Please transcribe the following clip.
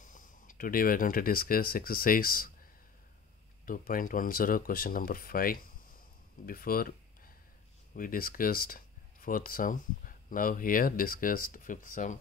Today we are going to discuss exercise 2.10 question number 5. Before we discussed fourth sum, now here discussed fifth sum.